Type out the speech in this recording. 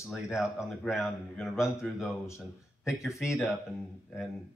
Laid out on the ground, and you're going to run through those and pick your feet up and